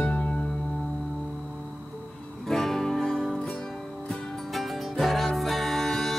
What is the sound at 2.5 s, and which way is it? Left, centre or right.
Music, centre.